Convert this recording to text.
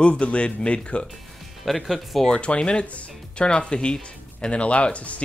Move the lid mid-cook. Let it cook for 20 minutes, turn off the heat, and then allow it to steam.